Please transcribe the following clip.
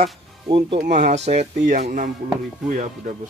Untuk Mahaseti yang 60.000 ya Bunda.